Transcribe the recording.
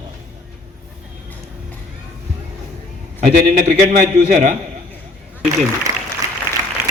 అయితే నిన్న cricket match చూసారా? తెలిసింది.